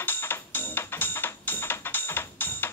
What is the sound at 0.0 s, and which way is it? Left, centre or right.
Music, left.